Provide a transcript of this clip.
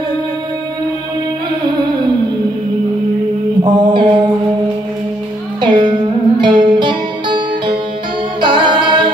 Hồn. Ta.